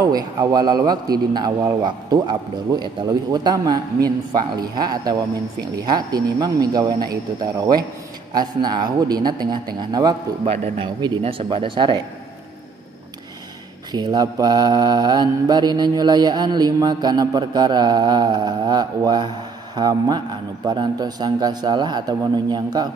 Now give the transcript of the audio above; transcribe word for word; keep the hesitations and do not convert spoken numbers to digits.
Awalal waktu dina awal waktu afdalu eta leuwih utama min fa'liha atawa min fi'liha tinimang migawena itu taraweh asna'ahu dina tengah-tengahna waktu ba'da naumi dina sabada sare. Khilafan barina nyulayaan lima kana perkara wahama anu parantos sangka salah atau nu nyangka.